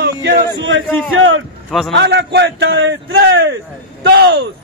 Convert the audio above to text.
Quiero su decisión a la cuenta de 3, 2.